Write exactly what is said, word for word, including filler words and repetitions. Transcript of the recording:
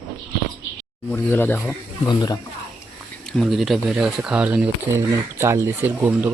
মুরগিগুলো দেখো বন্ধুরা, মুরগি দুটো বেড়ে গেছে খাওয়ার জন্য করছে। এগুলো চাল দিচ্ছে, গম।